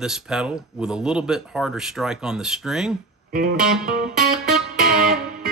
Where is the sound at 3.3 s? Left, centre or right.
Right.